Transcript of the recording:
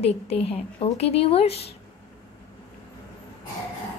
देखते हैं। Okay viewers.